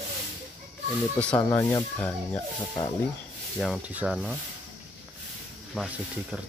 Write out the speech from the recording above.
Ini pesanannya banyak sekali, yang di sana masih dikerjakan.